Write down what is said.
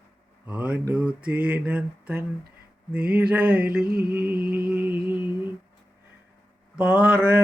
അനുദിനം തൻ നിഴലിൽ.